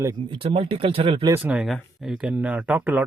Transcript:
Like it's multi cultural பிளேஸுங்க இங்க. You can talk to lot.